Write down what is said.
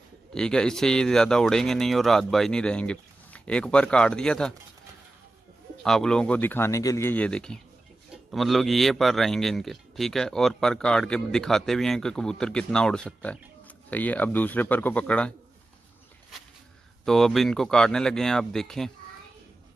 ठीक है। इससे ये ज़्यादा उड़ेंगे नहीं और रात बाई नहीं रहेंगे। एक पर काट दिया था आप लोगों को दिखाने के लिए, ये देखें, तो मतलब ये पर रहेंगे इनके, ठीक है। और पर काट के दिखाते भी हैं कि कबूतर कितना उड़ सकता है, सही है। अब दूसरे पर को पकड़ा है तो अब इनको काटने लगे हैं, आप देखें।